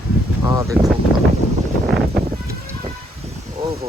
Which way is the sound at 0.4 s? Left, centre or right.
Centre.